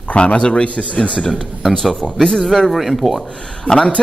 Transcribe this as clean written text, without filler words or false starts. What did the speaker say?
Crime, as a racist incident, and so forth. This is very, very important. And I'm